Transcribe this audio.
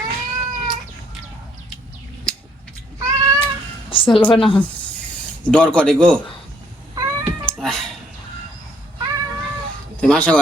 চলবে না, ডর করে গো। তুমি আশা।